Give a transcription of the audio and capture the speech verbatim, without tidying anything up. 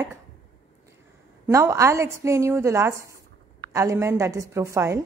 Now I'll explain you the last element, that is profile.